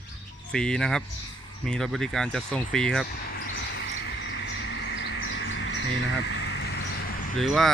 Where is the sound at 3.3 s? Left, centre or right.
Left.